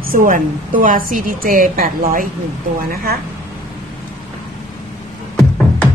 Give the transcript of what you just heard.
ส่วนตัว CDJ 800 อีกหนึ่งตัวนะคะ